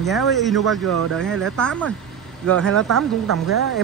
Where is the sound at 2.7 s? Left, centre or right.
Right.